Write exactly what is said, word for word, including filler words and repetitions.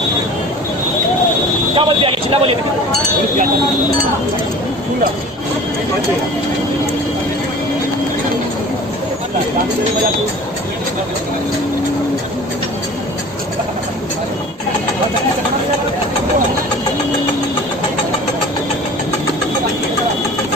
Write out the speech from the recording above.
क्या बोलते हैं? चिल्ला बोलिए।